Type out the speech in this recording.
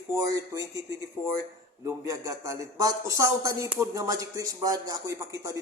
2024 Lumbia Got Talent. But usa unta ni pod nga magic tricks, Brad, nga ako ipakita.